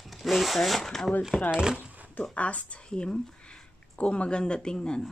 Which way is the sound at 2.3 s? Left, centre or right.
Left.